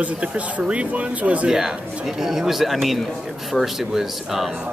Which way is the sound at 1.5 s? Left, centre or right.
Centre.